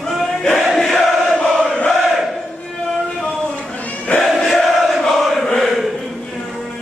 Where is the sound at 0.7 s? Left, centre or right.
Centre.